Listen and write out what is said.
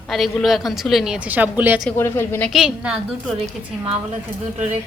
আর এগুলো এখন ছুলে নিয়েছে, সবগুলো আজকে করে ফেলবি নাকি? না, দুটো রেখেছি, মা বলেছে দুটো।